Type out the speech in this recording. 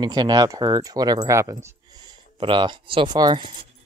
Kidnapped, hurt, whatever happens. But so far,